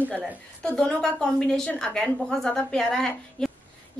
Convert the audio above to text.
Colour. तो दोनों का कॉम्बिनेशन अगेन बहुत ज्यादा प्यारा है।